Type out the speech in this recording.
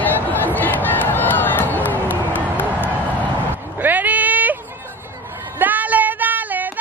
Ready? Dale, dale.